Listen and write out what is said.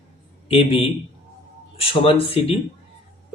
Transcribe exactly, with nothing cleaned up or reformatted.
A B সমান CD.